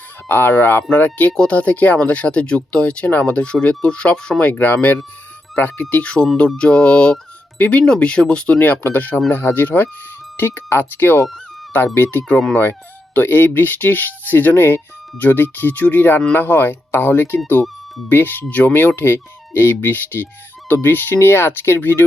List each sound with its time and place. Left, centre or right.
0.3 s speech: left; by 8.5 s centre
8.5 s speech: left